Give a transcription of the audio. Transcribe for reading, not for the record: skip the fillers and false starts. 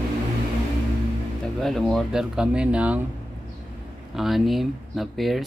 Tagal, umorder kami ng 6 na pairs.